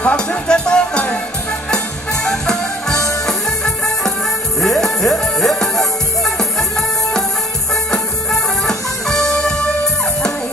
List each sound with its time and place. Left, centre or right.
0.0 s speech: centre
2.2 s music: centre
7.7 s music: centre